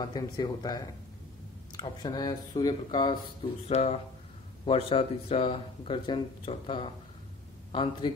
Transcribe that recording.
माध्यम से होता है? ऑप्शन है सूर्य प्रकाश, दूसरा वर्षा, तीसरा गर्जन, चौथा आंतरिक।